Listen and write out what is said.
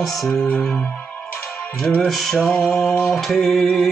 Je veux chanter.